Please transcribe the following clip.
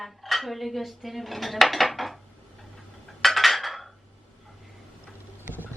Şöyle gösterebilirim.